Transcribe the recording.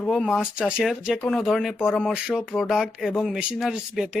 মাছ চাষের যে কোনো ধরনের পরামর্শ, প্রোডাক্ট এবং মেশিনারিজ পেতে।